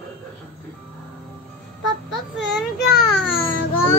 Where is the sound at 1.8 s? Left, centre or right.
Centre.